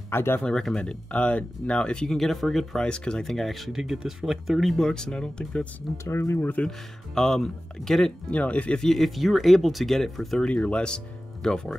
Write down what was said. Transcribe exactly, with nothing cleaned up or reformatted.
I definitely recommend it. Uh, now, if you can get it for a good price, because I think I actually did get this for like thirty bucks, and I don't think that's entirely worth it. Um, get it, you know, if, if you, if you're able to get it for thirty or less, go for it.